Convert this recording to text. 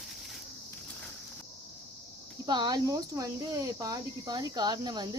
இப்போ ஆல்மோஸ்ட் வந்து பாதிக்கு பாதி கார்னை வந்து